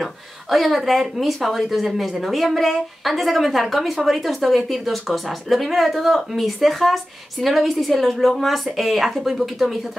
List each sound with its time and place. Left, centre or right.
0.0 s speech: centre